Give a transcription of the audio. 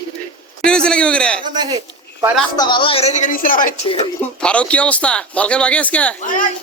নিচে লাগবে করে। রাস্তা ভালো লাগে, এদিকে নিচে নামাইছে। ফারুক, কি অবস্থা? ভালকে বাকি আজকে?